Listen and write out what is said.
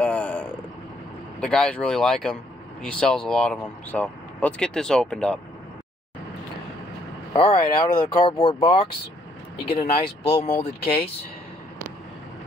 The guys really like them. He sells a lot of them. So let's get this opened up. Alright, out of the cardboard box, you get a nice blow molded case.